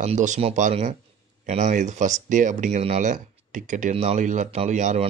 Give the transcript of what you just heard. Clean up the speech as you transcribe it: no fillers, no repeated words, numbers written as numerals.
சந்தோஷமாக பாருங்கள். ஏன்னா இது ஃபஸ்ட் டே அப்படிங்கிறதுனால டிக்கெட் இருந்தாலும் இல்லாட்டினாலும் யார்.